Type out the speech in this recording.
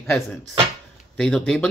Peasants. They